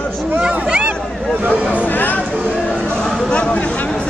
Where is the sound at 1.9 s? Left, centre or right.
Left.